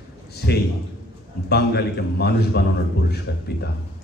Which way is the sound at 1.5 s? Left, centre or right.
Left.